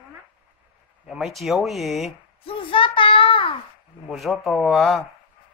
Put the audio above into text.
Máy chiếu cái gì? Dùng gió to. Một gió to à?